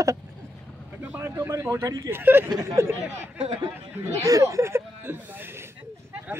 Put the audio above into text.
बात तो हमारी भोसड़ी के।